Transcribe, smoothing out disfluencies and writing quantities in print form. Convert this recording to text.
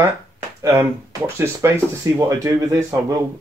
Watch this space to see what I do with this. I will